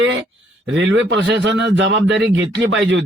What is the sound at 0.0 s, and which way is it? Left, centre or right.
Speech, right.